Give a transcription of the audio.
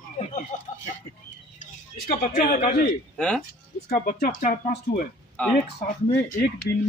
इसका बच्चा है काजी? हैं? इसका बच्चा 4-5 ठो है। एक साथ में एक दिन।